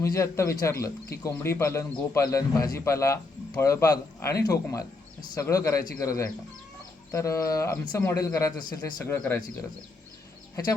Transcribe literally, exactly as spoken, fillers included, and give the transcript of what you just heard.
तुम्ही जे आत्ता विचारलं की कोंबडी पालन, गोपालन, भाजीपाला, फळबाग आणि ठोकमाल हे सगळं करायची गरज आहे का, तर आमचं मॉडेल करायचं असेल तर हे सगळं करायची गरज आहे. ह्याच्या.